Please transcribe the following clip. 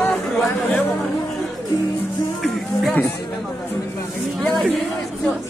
Dia lagi.